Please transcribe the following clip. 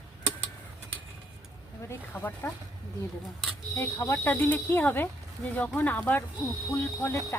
এবার এই খাবারটা দিয়ে দেবো। এই খাবারটা দিলে কি হবে যে যখন আবার ফুল ফলের।